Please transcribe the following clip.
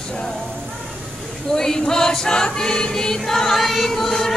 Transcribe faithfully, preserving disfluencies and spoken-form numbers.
ওই ভাষাতে নিতাই।